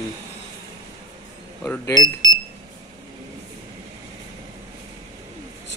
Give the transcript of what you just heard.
और डेड।